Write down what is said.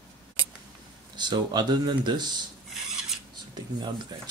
So other than this, so taking out the guide.